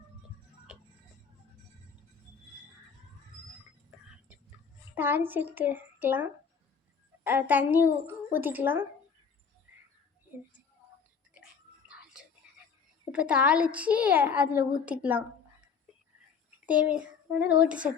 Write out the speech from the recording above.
தாளிச்சு விட்டுக்கலாம். தண்ணி ஊற்றிக்கலாம். இப்போ தாளித்து அதில் ஊற்றிக்கலாம். தேவையான ரோட்டு.